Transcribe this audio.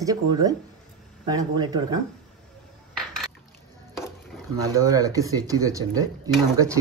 കൂടുതൽ വേണം, കൂടുതൽ ഇട്ട് കൊടുക്കണം. നല്ലപോലെ ഇളക്കി സെറ്റ് ചെയ്ത് വെച്ചിട്ടുണ്ട്. ഇനി നമുക്ക്